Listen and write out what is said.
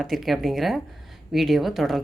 மாற்றிருக்கேன் அப்படிங்கிற வீடியோவை தொடர்ந்து.